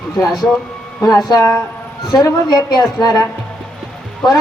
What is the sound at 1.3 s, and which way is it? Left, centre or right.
Speech, left.